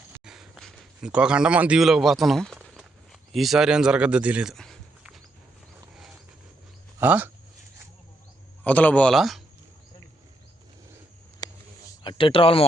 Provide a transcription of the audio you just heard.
ఇంకొక అండమాన్ దీవిలోకి పోతున్నాం. ఈసారి ఏం జరగద్దో తెలియదు. అవతల పోవాలా? అట్టెట్టు రావాలి.